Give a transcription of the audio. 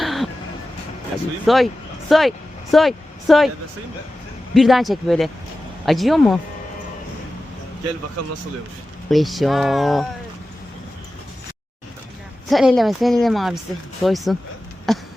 Hadi soy, soy, soy, soy. Gel ben soyayım mı? Birden çek böyle. Acıyor mu? Gel bakalım nasıl oluyormuş. Eşo. Sen elleme, sen elleme abisi. Soysun.